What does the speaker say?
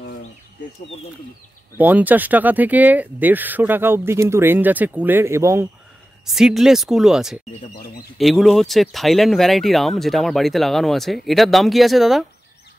150 পর্যন্ত। 50 টাকা থেকে 150 টাকা অবধি কিন্তু রেঞ্জ আছে কুলের, এবং সিডলেস কুলও আছে। এগুলো হচ্ছে থাইল্যান্ড ভ্যারাইটির আম, যেটা আমার বাড়িতে লাগানো আছে। এটার দাম কি আছে দাদা?